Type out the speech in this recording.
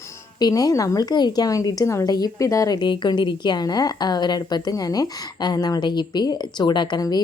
പിന്നെ നമ്മൾക്ക് കഴിക്കാൻ വേണ്ടിയിട്ട് നമ്മളുടെ യിപ്പി ഇതാ റെഡി ആയിക്കൊണ്ടിരിക്കുകയാണ്. ഒരടുപ്പത്ത് ഞാൻ നമ്മളുടെ യിപ്പി ചൂടാക്കാൻ.